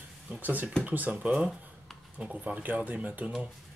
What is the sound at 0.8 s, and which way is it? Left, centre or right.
Speech, right.